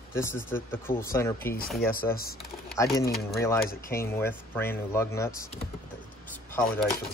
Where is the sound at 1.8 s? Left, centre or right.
Left.